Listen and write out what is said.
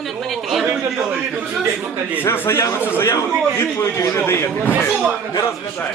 Це заяву, відповіді ви не даєте. Не розглядаємо.